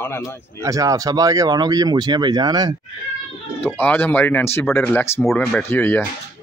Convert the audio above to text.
अच्छा, आप सब आगे वानों की ये मूछियाँ भाईजान है। तो आज हमारी नैन्सी बड़े रिलैक्स मूड में बैठी हुई है।